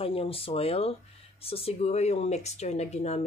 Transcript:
Kanyang soil. So siguro yung mixture na ginamit.